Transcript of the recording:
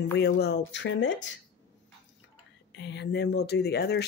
We will trim it, and then we'll do the other